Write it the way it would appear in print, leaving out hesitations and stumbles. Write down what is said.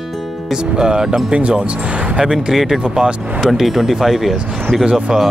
These dumping zones have been created for past 20-25 years because of